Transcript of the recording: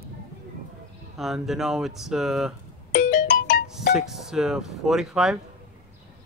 And now it's 6:45.